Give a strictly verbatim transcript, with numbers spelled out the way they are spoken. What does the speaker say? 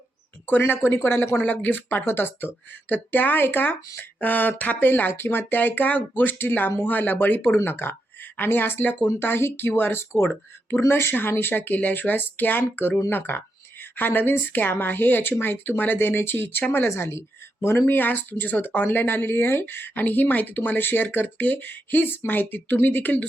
कोणी ना कोणी कोणाला कोणाला गिफ्ट पाठवत असतं. तर त्या एका अ, थापेला किंवा त्या एका गोष्टीला, मोहाला बळी पडू नका आणि असल्या कोणताही Q R code पूर्ण शहानिशा केल्याशिवाय स्कॅन करू नका. हा नवीन स्कॅम आहे, याची माहिती तुम्हाला देण्याची इच्छा मला झाली, म्हणून मी आज तुमच्यासोबत ऑनलाईन आलेली आहे आणि ही माहिती तुम्हाला शेअर करते. हीच माहिती तुम्ही देखील.